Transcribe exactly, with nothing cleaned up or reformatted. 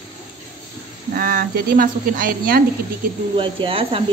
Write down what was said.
Nah, jadi masukin airnya dikit-dikit dulu aja sambil